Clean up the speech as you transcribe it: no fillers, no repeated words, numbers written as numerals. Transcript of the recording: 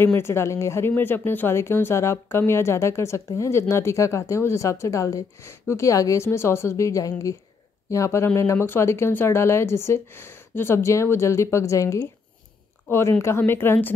हरी मिर्च डालेंगे। हरी मिर्च अपने स्वाद के अनुसार आप कम या ज़्यादा कर सकते हैं, जितना तीखा खाते हैं उस हिसाब से डाल दें, क्योंकि आगे इसमें सॉसेस भी जाएंगी। यहाँ पर हमने नमक स्वाद के अनुसार डाला है, जिससे जो सब्जियाँ हैं वो जल्दी पक जाएंगी और इनका हमें क्रंच।